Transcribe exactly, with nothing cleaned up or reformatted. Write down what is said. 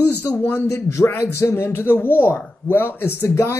Who's the one that drags him into the war? Well, it's the guy